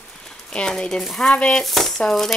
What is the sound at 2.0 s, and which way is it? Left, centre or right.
Speech, centre.